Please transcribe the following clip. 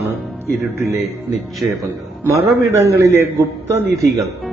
ഇരുട്ടിലെ നിക്ഷേപങ്ങൾ, മറവിടങ്ങളിലെ ഗുപ്തനിധികൾ.